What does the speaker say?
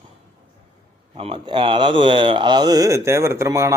ஆமாம், அதாவது தேவர் திருமகனார்.